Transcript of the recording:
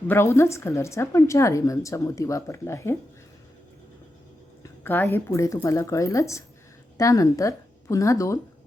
ब्राऊनच कलरचा पण 4 mmचा मोती वापरला आहे. का हे पुढे तुम्हाला कळेलच. त्यानंतर पुन्हा दोन.